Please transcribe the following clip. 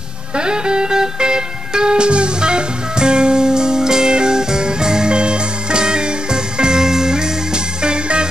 (no speech)